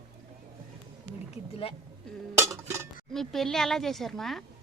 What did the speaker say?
ఉడికిద్దిలే. మీ పెళ్ళి ఎలా చేశారు మా?